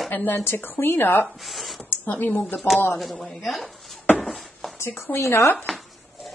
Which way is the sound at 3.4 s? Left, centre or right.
Centre.